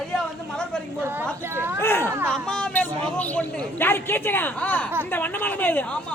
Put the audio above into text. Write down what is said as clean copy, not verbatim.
ஐயா வந்து மலர் பறிக்கும் போது பார்த்துட்டு அந்த அம்மா மேல் முகம் கொண்டு யாரு கேச்சகா? இந்த வண்ணமால மீது. ஆமா.